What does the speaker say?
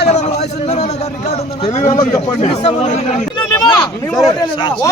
తెలియని వాళ్ళకి చెప్పండి. మేము.